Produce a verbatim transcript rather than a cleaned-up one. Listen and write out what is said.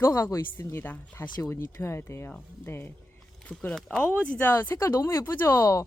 익어가고 있습니다. 다시 옷 입혀야 돼요. 네. 부끄럽. 어우, 진짜 색깔 너무 예쁘죠?